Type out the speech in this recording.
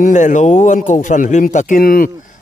Le lo an kohhran hlim takin.